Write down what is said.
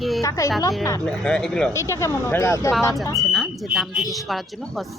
কাকা, এগুলো আপনার? হ্যাঁ, এগুলো। এটা কেমন হবে? এটার দামটা? পাওয়া যাচ্ছে না যে দাম জিজ্ঞেস করার জন্য।